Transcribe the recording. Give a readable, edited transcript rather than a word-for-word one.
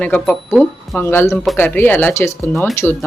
పప్పు బంగాళదుంప కర్రీ ఎలా చేసుకుందామో చూద్దాం.